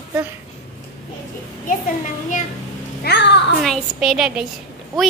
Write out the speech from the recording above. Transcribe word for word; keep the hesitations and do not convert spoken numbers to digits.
Tuh. Dia senangnya naik sepeda guys. Wih.